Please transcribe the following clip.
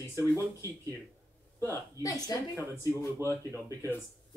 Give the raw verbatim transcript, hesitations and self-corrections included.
So we won't keep you. But you should Thanks, Stampy. come and see what we're working on because.